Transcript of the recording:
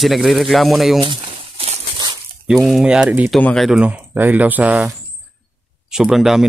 Kasi nagrereklamo na yung may-ari dito mga kaidol, no? Dahil daw sa sobrang dami.